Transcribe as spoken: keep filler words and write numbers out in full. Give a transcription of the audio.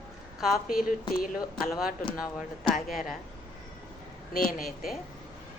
కాఫీలు, టీలు అలవాటు ఉన్నవాళ్ళు తాగారా? నేనైతే.